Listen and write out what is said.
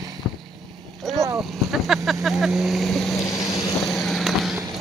No.